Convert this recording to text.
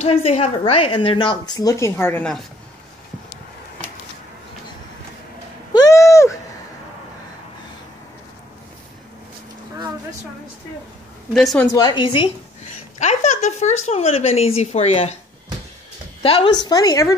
Sometimes they have it right and they're not looking hard enough. Woo! Oh, this one is too. This one's what? Easy? I thought the first one would have been easy for you. That was funny. Everybody.